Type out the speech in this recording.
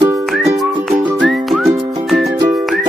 (no speech)